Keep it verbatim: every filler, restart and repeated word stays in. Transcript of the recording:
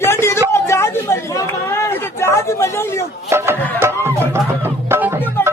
ஏண்டி இதுவா ஜாதி மல்லி? இது ஜாதி மல்லியா இல்லையோ?